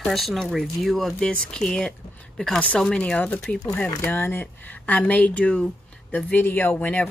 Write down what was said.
Personal review of this kit because so many other people have done it. I may do the video whenever.